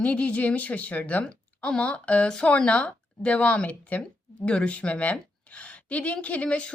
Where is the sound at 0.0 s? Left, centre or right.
Left.